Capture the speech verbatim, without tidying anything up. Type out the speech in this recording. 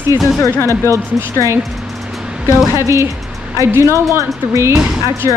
Season, so we're trying to build some strength, go heavy. I do not want three at your